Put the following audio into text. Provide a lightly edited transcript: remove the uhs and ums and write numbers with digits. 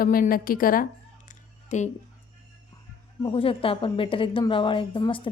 Comment नक्की करा. ते बघू शकता आपण, बेटर एकदम रवाळ, एकदम मस्त.